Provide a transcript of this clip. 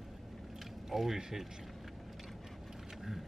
おいしい。